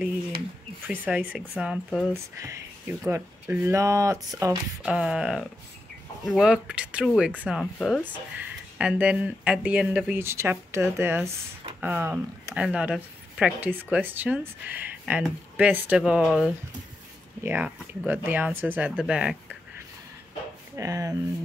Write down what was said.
Precise examples. You've got lots of worked through examples, and then at the end of each chapter there's a lot of practice questions, and best of all, yeah, you've got the answers at the back. And